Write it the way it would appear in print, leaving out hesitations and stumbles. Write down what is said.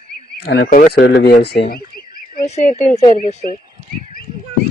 মানে কবে বছর হলো বিয়ে হয়েছে? হয়েছে 3-4 বছর।